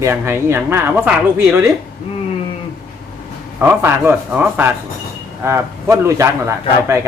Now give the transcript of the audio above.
แดงให้อีหยังมาเอามาฝากลูกพี่เลยดิ อืม เอามาฝากรถเอามาฝาก คนรู้จักนั่นแหละ ครับ ไกลไป